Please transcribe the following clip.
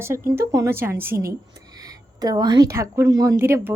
আসার কিন্তু কোনো চান্সই নেই। তো আমি ঠাকুর মন্দিরে।